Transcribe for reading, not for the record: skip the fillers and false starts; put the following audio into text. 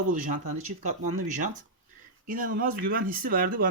Double jant, hani çift katmanlı bir jant. İnanılmaz güven hissi verdi bana.